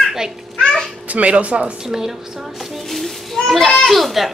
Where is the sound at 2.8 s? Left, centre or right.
Centre.